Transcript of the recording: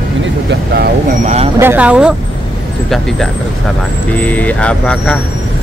Ini sudah tahu memang. Udah tahu? Sudah tidak terkesan lagi. Apakah